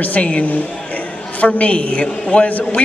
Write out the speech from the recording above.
Scene for me was we.